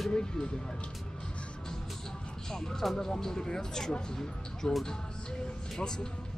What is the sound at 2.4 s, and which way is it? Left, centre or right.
Music, centre.